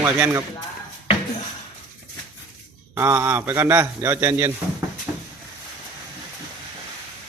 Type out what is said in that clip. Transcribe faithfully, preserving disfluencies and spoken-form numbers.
ร้อยแผ่นครับ อ่าอ่าไปก่อนนะเดี๋ยวใจเย็น